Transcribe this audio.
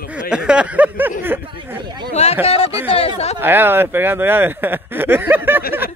Allá va despegando ya.